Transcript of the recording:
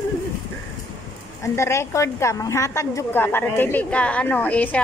On the record ka, manghatag jud ka para dili ka ano, eh siya.